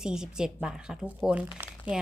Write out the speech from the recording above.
47 บาทค่ะทุกคนเนี่ย